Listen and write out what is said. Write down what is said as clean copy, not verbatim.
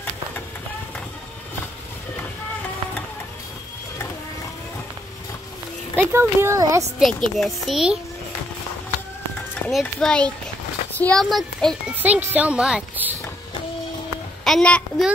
Look how realistic it is, see? And it's like, see how much, it sinks so much. And that really.